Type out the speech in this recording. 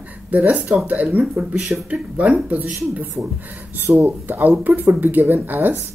The rest of the element would be shifted one position before. So the output would be given as.